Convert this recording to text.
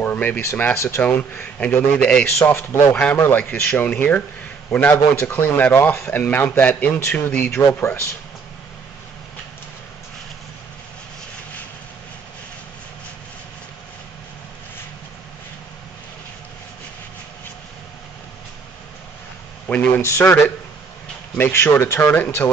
Or maybe some acetone, and you'll need a soft blow hammer like is shown here. We're now going to clean that off and mount that into the drill press. When you insert it, make sure to turn it until